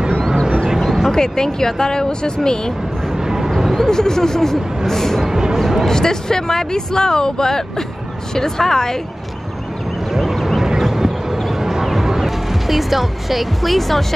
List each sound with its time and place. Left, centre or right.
0.7 s a sound: centre
1.1 s speech: centre
3.3 s a sound: centre
3.7 s speech: centre
5.2 s speech: centre
5.9 s speech: centre
10.1 s a sound: centre
11.6 s music: centre
12.7 s speech: centre